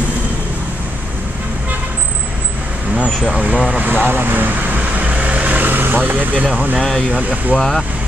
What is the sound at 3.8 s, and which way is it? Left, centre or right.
Vehicle, right.